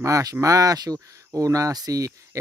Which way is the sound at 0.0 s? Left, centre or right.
Right.